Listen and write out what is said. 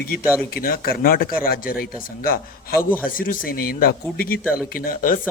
ಕೂಡ್ಲಿಗಿ ತಾಲೂಕಿನ ಕರ್ನಾಟಕ ರಾಜ್ಯ ರೈತ ಸಂಘ ಹಾಗೂ ಹಸಿರು ಸೇನೆಯಿಂದ ಕೂಡ್ಲಿಗಿ ತಾಲೂಕಿನ.